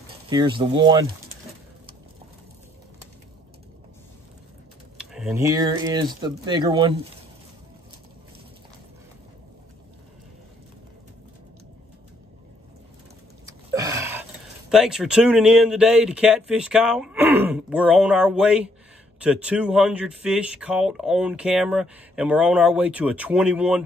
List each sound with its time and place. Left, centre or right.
0.3 s speech: centre
4.9 s speech: centre
13.5 s a sound: centre
14.7 s speech: centre